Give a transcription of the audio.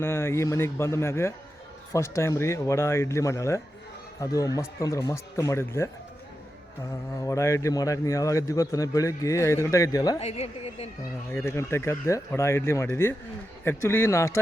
ಈ ಮನೆಗೆ ಬಂದ ಮ್ಯಾಗ ಫಸ್ಟ್ ಟೈಮ್ ರೀ ವಡಾ ಇಡ್ಲಿ ಮಾಡ್ಯಾಳ. ಅದು ಮಸ್ತ್ ಅಂದ್ರೆ ಮಸ್ತ್ ಮಾಡಿದ್ಲೆ. ವಡಾ ಇಡ್ಲಿ ಮಾಡಕ್ಕೆ ನೀ ಯಾವಾಗ ಎದ್ದಿ ಗೊತ್ತನ? ಬೆಳಿಗ್ಗೆ 5 ಗಂಟೆಗೆ ಎದ್ದಿಯಲ್ಲ? 5 ಗಂಟೆಗೆ ಎದ್ದೇನೆ. 5 ಗಂಟೆಗೆ ಎದ್ದೆ ವಡಾ ಇಡ್ಲಿ ಮಾಡಿದಿ. ಆ್ಯಕ್ಚುಲಿ ನಾಷ್ಟ.